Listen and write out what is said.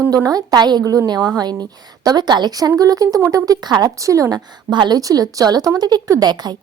নয়, তাই এগুলো নেওয়া হয়নি। তবে কালেকশানগুলো কিন্তু মোটামুটি খারাপ ছিল না, ভালোই ছিল। চলো তোমাদেরকে একটু দেখাই।